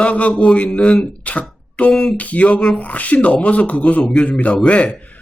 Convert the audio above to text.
돌아가고 있는 작동 기억을 훨씬 넘어서 그것을 옮겨줍니다. 왜?